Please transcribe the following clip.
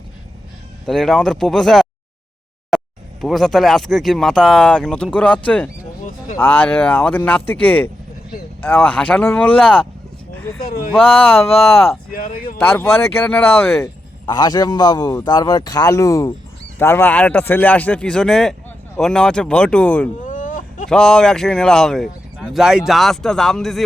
তাহলে এটা আমাদের প্রফেসর। প্রফেসর তাহলে আজকে কি মাথা নতুন করে হচ্ছে? আর আমাদের নাতিকে হাসানুর মোল্লা, বাহ বাহ। তারপরে কেন নেড়া হবে? হাসেম বাবু, তারপরে খালু, তারপর আরেকটা ছেলে আসছে পিছনে, ওর নাম হচ্ছে ভটুল। সব একসঙ্গে নেড়া হবে। যাই জাহাজটা জাম দিছি।